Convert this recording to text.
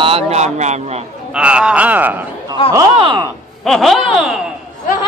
Aha! Aha! Aha!